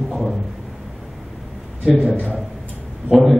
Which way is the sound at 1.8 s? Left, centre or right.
Centre.